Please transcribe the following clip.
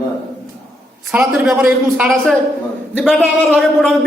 সালাতের ব্যাপারে এরকম ছাড় আছে যে বেটা আমার ভাগে পড়ে আমি।